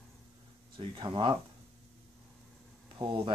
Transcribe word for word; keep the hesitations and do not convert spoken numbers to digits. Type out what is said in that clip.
So you come up, pull that.